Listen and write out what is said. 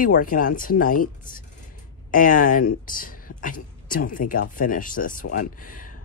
Working on tonight, and I don't think I'll finish this one.